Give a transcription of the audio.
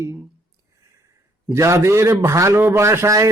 যাদের ভালোবাসায়।